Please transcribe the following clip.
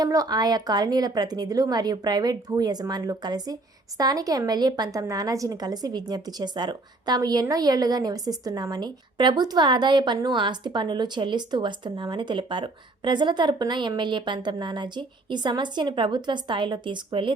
ఆయా కాలనీల ప్రతినిధులు మరియు ప్రైవేట్ భూ యజమానులు కలిసి స్థానిక ఎమ్మెల్యే పంతం నానాజీని కలిసి విజ్ఞప్తి చేశారు. తాము ఎన్నో ఏళ్లుగా నివసిస్తున్నామని, ప్రభుత్వ ఆదాయ పన్ను, ఆస్తి పన్నులు చెల్లిస్తూ వస్తున్నామని తెలిపారు. ప్రజల తరపున ఎమ్మెల్యే పంతం నానాజీ ఈ సమస్యను ప్రభుత్వ స్థాయిలో తీసుకువెళ్లి.